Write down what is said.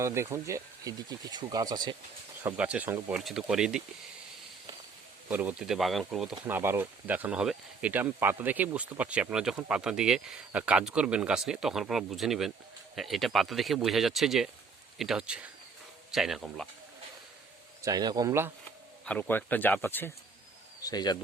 দেখুন যে এদিকে কিছু গাছ আছে, সব গাছের সঙ্গে পরিচিত করিয়ে দিই। পরবর্তীতে বাগান করবো তখন আবারও দেখানো হবে। এটা আমি পাতা দেখেই বুঝতে পারছি। আপনারা যখন পাতা দিকে কাজ করবেন গাছ নিয়ে তখন আপনারা বুঝে নেবেন। এটা পাতা দেখে বোঝা যাচ্ছে যে এটা হচ্ছে চায়না কমলা। চায়না কমলা আরও কয়েকটা জাত আছে, সেই জাত।